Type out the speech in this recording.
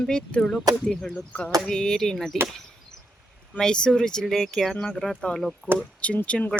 ತುಂಬಿ ತುಳುಕುತಿಹಳು ಕಾವೇರಿ ನದಿ. ಮೈಸೂರು ಜಿಲ್ಲೆ, ಕೆ.ಆರ್. ನಗರ ತಾಲೂಕು, ಚುಂಚನಗೂಡು.